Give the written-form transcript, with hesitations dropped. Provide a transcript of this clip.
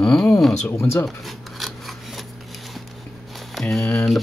Oh, so it opens up. And the